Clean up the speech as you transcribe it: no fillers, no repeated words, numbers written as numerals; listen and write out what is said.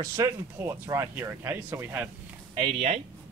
Certain ports right here, okay? So we have 88,